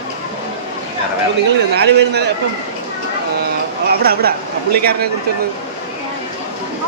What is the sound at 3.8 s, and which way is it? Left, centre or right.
Speech, right.